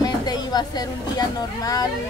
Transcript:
Iba a ser un día normal.